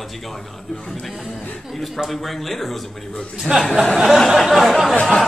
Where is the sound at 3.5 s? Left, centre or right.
Right.